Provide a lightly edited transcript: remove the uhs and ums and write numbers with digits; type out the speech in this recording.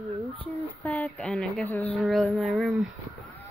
Ocean's back, and I guess this is really my room.